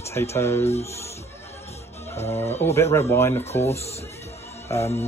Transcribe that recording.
Potatoes, oh, a bit of red wine, of course.